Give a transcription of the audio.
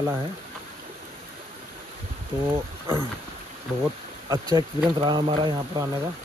है। तो बहुत अच्छा एक्सपीरियंस रहा हमारा यहाँ पर आने का।